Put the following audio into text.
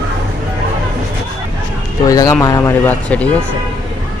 তো ওই জায়গা মারামারি বাজছে, ঠিক আছে।